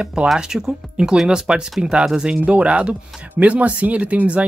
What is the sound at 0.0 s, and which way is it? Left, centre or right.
Speech, centre.